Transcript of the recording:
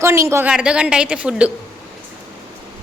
ఇంకొక అర్ధ గంట అయితే ఫుడ్.